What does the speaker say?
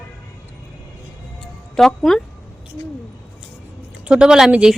টক না? ছোটবেলায় আমি যে।